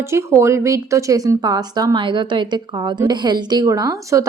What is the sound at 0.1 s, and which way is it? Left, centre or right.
A woman's voice, centre.